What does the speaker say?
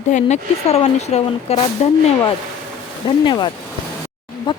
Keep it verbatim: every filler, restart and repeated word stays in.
अध्याय नक्की सर्वांनी श्रवण करा. धन्यवाद, धन्यवाद.